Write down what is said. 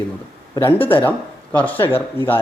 അപ്പോൾ രണ്ട് തരം കർഷകർ ഈ